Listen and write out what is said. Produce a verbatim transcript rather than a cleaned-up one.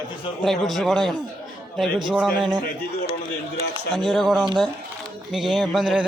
Dry fruits కూడా ఇక్కడ dry fruits కూడా ఉన్నాయండి. ప్రతిదీ కూడా ఉన్నది. అంజూరా కూడా ఉంది. మీకు ఏం ఇబ్బంది లేదు.